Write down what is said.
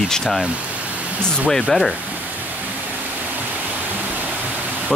Each time. This is way better. Well,